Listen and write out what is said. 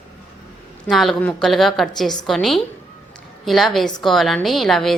4 ముక్కలుగా కట్ చేసుకొని ఇలా వేసుకోవాలండి. ఇలా.